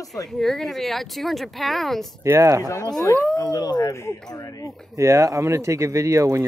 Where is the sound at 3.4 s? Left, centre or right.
Left.